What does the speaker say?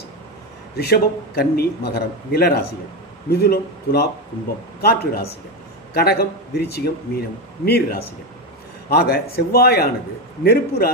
ரிஷபம், கன்னி, மகரம் நிலராசிகள். மிதுனம், துலாம், கும்பம் காற்று ராசிகள். கடகம், விருச்சிகம், மீனம் நீர் ராசிகள். ஆக செவ்வாயானது நெருப்பு.